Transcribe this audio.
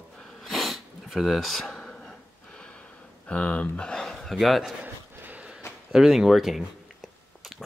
For this. I've got everything working.